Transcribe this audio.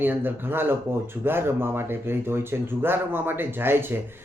અંદર ઘણા લોકો જુગાર રમવા માટે પ્રેરિત હોય છે અને જુગાર રમવા માટે જાય છે.